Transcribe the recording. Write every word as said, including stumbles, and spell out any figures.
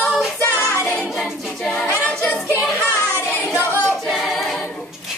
Excited, and I just can't hide it. No.